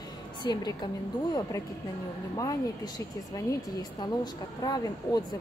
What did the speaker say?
Всем рекомендую обратить на нее внимание. Пишите, звоните, есть наложка, отправим. Отзывы.